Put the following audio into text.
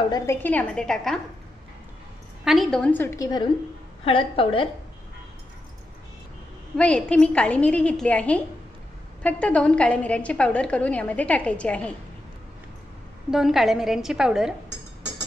Powder देखील यामध्ये टाका आणि 2 चुटकी भरून हळद पावडर व येथे मी काळी मिरी घेतली आहे. फक्त 2 काळ्या मिऱ्यांची पावडर करून यामध्ये टाकायची आहे. 2 काळ्या मिऱ्यांची पावडर.